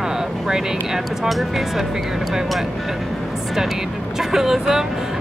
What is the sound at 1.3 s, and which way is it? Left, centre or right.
Speech, centre.